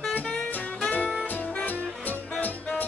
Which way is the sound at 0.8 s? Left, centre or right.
Left.